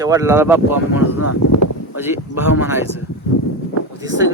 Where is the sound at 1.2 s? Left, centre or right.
Left.